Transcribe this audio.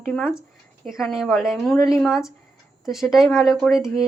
মাছ, এখানে বলে মুরলি মাছ। তো সেটাই ভালো করে ধুয়ে।